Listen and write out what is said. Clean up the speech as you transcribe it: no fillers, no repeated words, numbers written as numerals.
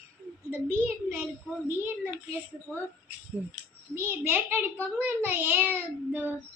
இந்த பி என்ன இருக்கும்? பி என்ன பிளேஸ் இருக்கும்? பி பேட் அடிப்பாங்களா இல்லை ஏன்?